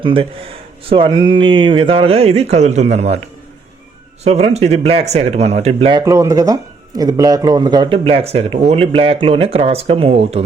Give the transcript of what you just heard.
So అన్ని విధాలుగా ఇది కదులుతుంది అనమాట. సో ఫ్రెండ్స్, ఇది బ్లాక్ శకటం అనమాట. ఇది బ్లాక్లో ఉంది కదా, ఇది బ్లాక్లో ఉంది కాబట్టి బ్లాక్ శకటం ఓన్లీ బ్లాక్లోనే క్రాస్గా మూవ్ అవుతుంది.